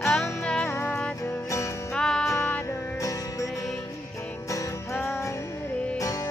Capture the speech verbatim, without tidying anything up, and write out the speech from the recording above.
Another mother's breaking heart.